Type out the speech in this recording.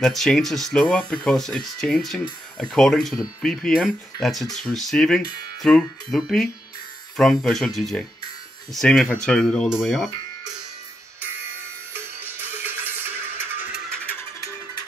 That changes slower because it's changing according to the BPM that it's receiving through Loopy from VirtualDJ. The same if I turn it all the way up.